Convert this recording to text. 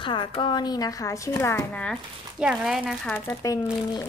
ค่ะก็นี่นะคะชื่อลายนะ อย่างแรกนะคะจะเป็นมินิ